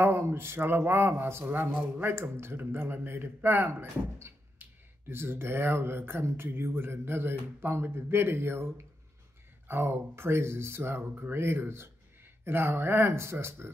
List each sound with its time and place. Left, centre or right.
0.0 s speech: right